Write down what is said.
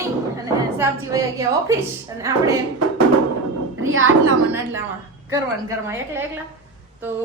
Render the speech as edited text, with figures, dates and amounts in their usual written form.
અને સાબજી વયા ગયા ઓફિસ અને આપણે રિયા આટલામાં ને આટલામાં કરવાનું ઘરમાં એકલા એકલા. તો.